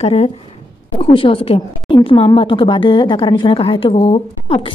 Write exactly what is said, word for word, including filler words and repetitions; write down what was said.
कर खुश हो सके। इन तमाम बातों के बाद अदाकारा निशो ने कहा है कि वो अब।